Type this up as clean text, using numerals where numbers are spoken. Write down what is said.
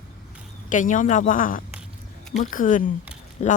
แกยอมรับว่า เมื่อคืนเรา